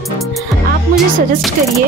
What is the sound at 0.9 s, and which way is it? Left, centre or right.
Speech, centre.